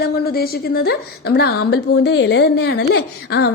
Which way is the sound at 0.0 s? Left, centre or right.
Left.